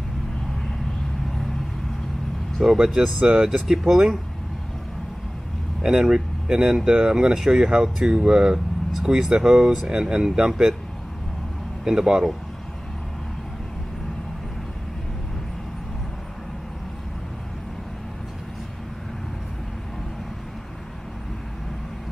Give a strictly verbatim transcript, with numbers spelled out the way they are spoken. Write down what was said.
So, but just, uh, just keep pulling, and then re and then the, I'm gonna show you how to uh, squeeze the hose and, and dump it in the bottle.